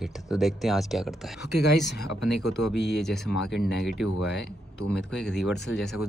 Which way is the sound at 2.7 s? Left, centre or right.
Left.